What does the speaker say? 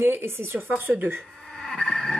Et c'est sur force 2.